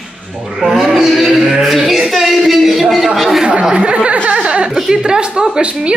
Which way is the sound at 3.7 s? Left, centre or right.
Right.